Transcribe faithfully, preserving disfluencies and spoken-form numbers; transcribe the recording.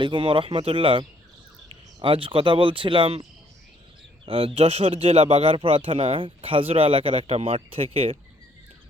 আলাইকুম রহমতুল্লাহ। আজ কথা বলছিলাম যশোর জেলা বাঘারপাড়া থানা খাজুরা এলাকার একটা মাঠ থেকে।